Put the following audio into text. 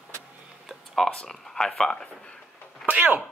That's awesome. High five. Bam!